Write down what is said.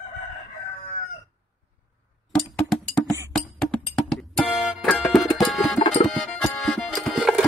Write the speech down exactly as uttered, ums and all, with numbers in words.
(no speech)